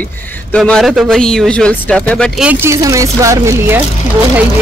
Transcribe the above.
तो हमारा तो वही यूजुअल स्टफ है, बट एक चीज़ हमें इस बार मिली है, वो है ये।